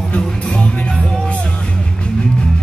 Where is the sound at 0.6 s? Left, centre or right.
Left.